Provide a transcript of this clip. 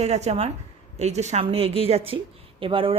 গেছে আমার, এই যে সামনে এগিয়ে যাচ্ছি। এবার ওরা।